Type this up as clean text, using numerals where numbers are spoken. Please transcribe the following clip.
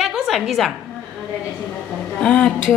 Aku sang kisang. Aduh.